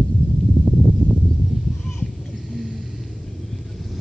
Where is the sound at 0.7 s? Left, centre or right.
Left.